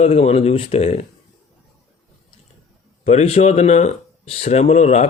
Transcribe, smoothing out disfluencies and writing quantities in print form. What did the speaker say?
మనం చూస్తే పరిశోధన శ్రమలు.